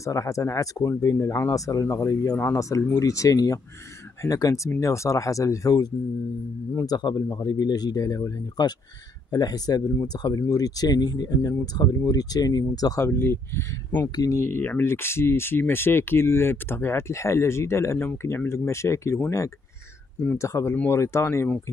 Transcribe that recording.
صراحة عتكون بين العناصر المغربية والعناصر الموريتانية. حنا كنتمناو صراحة الفوز المنتخب المغربي، لا جدال ولا نقاش، على حساب المنتخب الموريتاني، لأن المنتخب الموريتاني منتخب اللي ممكن يعمل لك شي مشاكل بطبيعة الحال، لا جدال أنه ممكن يعمل لك مشاكل هناك. المنتخب الموريتاني ممكن.